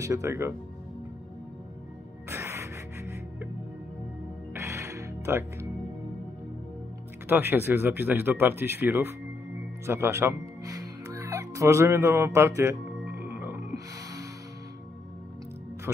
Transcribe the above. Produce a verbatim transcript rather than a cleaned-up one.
Się tego. Tak. Kto się chce zapisać do partii świrów? Zapraszam. Tworzymy nową partię.